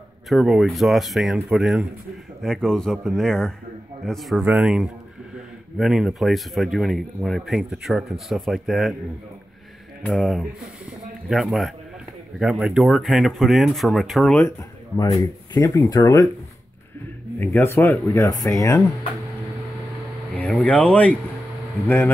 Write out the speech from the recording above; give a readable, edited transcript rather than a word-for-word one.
Turbo exhaust fan put in. That goes up in there. That's for venting the place if I do any, when I paint the truck and stuff like that. And I got my door kind of put in for my turlet, my camping turlet. And guess what? We got a fan and we got a light. And then